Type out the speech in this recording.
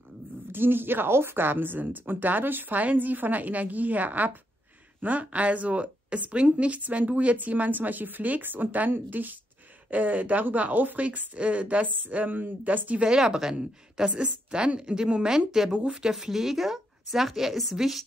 Die nicht ihre Aufgaben sind. Und dadurch fallen sie von der Energie her ab. Ne? Also es bringt nichts, wenn du jetzt jemanden zum Beispiel pflegst und dann dich darüber aufregst, dass die Wälder brennen. Das ist dann in dem Moment der Beruf der Pflege, sagt er, ist wichtig.